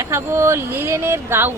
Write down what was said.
দেখাবো লিলেনের গাউন।